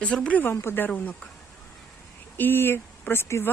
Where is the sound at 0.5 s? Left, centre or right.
Left.